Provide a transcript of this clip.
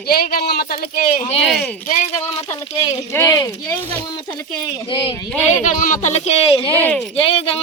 జై గంగమ్మ తల్లికి జై, గంగమ్మ తల్లికి జై, గంగమ్మ తల్లికి జై, గంగమ్మ తల్లికి జై. గంగ.